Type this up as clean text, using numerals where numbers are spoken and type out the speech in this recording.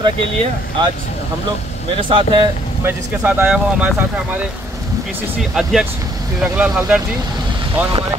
के लिए आज हम लोग मेरे साथ है, मैं जिसके साथ आया हूँ, हमारे साथ है हमारे पीसीसी अध्यक्ष श्री रंगलाल हलदर जी और हमारे।